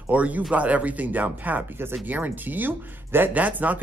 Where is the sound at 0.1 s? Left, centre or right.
Right.